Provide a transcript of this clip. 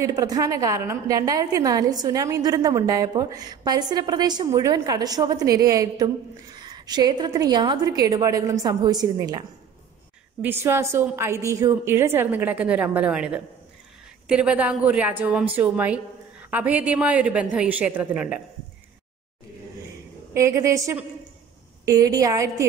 ഒരു പ്രധാന കാരണം 2004 സുനാമി ദുരന്തമുണ്ടായപ്പോൾ പരിസര പ്രദേശം മുഴുവൻ കടൽക്ഷോഭത്തിനിരയായിട്ടും ക്ഷേത്രത്തിന് യാതൊരു കേടുപാടുകളും സംഭവിച്ചിരുന്നില്ല. വിശ്വാസവും ഐതിഹ്യവും ഇഴചേർന്ന് കിടക്കുന്ന ഒരു അമ്പലമാണിത്. തിരുവിതാംകൂർ രാജവംശവുമായി അഭേദ്യമായ ഒരു ബന്ധം ഈ ക്ഷേത്രത്തിനുണ്ട്. ഏകദേശം AD 1000.